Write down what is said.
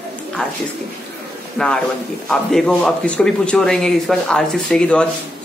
R6 की ना R1 की। आप देखो, आप किसको भी पूछो रहेंगे इसके पास R6 रहेगी तो।